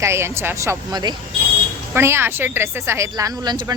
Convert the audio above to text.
काय यांच्या शॉपमध्ये. पण हे असे ड्रेसेस आहेत लहान मुलांचे पण.